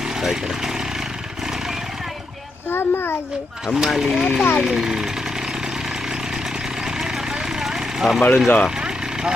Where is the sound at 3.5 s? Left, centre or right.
Centre.